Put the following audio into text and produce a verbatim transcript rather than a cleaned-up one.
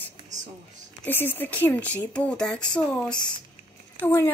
Sauce. This is the kimchi buldak sauce. I wonder.